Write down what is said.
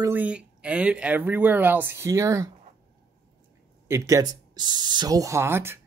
Everywhere else here, it gets so hot.